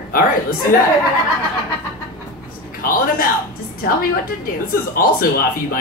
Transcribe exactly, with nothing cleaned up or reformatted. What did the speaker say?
All right, let's do that. Just calling him out. Just tell me what to do. This is also off Eat My.